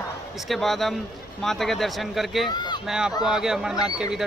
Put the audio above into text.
इसके बाद हम माता के दर्शन करके मैं आपको आगे अमरनाथ के भी।